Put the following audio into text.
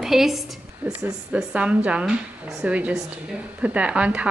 Paste. This is the ssamjang. So we just put that on top.